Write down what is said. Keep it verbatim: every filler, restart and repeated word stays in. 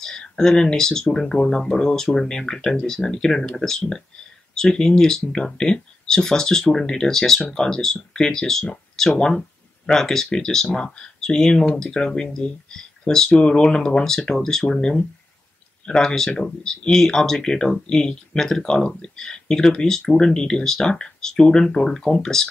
అదే next student roll number, student name return చేసేదానికి రెండు మెథడ్స్ ఉన్నాయి. సో ఇక్కడ ఏం చేస్తుంటాం అంటే, so first student details S one call చేస్తున్నాం, క్రియేట్ చేస్తున్నాం. So one Rakesh create చేస్తామా. సో ఏమవుతుంది ఇక్కడ పోయింది, first roll number one set అవుతుంది, student name Rakesh set అవుతుంది, ఈ ఆబ్జెక్ట్ క్రియేట్ అవుతుంది, ఈ మెథడ్ కాల్ అవుతుంది. ఇక్కడ పోయి student details dot student total count plus.